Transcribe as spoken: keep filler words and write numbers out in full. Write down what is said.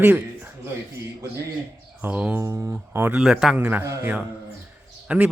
นี่ เลยที่วันนี้ อ๋ออ๋อเรือตั้งนี่นะเนี่ย อันนี้